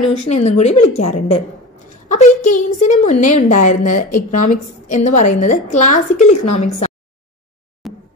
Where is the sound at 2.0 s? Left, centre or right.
Left.